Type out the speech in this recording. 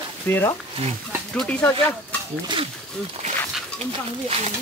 तेह्र टुटिसक्यो।